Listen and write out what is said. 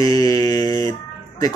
Te